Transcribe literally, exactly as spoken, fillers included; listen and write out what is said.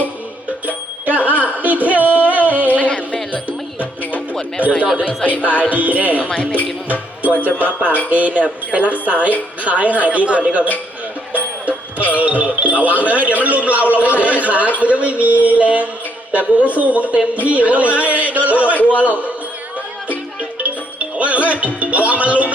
กะดิเท แม่แม่ไม่หนูเอาขวดแม่ไป เดี๋ยวเจ้าจะ ไม่ใส่ ไปตายดีแน่ เอามาให้แม่กิน ก่อนจะมาปากดีเนี่ย ไปรักษาให้ขายหายดีก่อนดีกว่าไหม เออเออระวังนะเฮ้ยเดี๋ยวมันลุมเราระวัง แขนขากูจะไม่มีแรง แต่กูก็สู้มึงเต็มที่เว้ย เฮ้ยเดิน ไม่ต้องกลัวหรอก เว้ยเว้ยระวังมันลุม